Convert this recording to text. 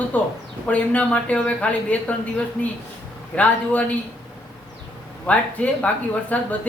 હતો, પણ એમના માટે હવે ખાલી 2-3 દિવસની રાહ જોવાની વાત છે. બાકી વરસાદ બધે.